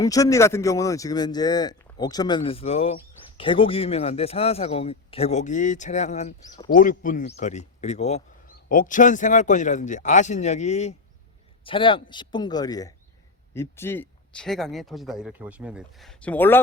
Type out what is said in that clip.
용천리 같은 경우는 지금 현재 옥천면에서 계곡이 유명한데 산하사 계곡이 차량 한 5, 6분 거리, 그리고 옥천 생활권이라든지 아신역이 차량 10분 거리에 입지 최강의 토지다, 이렇게 보시면 돼요. 지금.